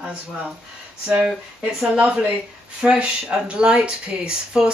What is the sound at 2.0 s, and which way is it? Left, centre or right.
Speech, right.